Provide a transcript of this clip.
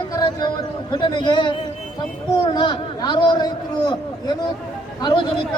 ಘಟನೆಗೆ ಸಂಪೂರ್ಣ ಯಾರೋ ರೈತರು ಏನೋ ಸಾರ್ವಜನಿಕ.